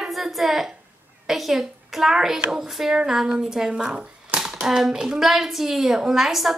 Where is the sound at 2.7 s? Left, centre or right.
Centre.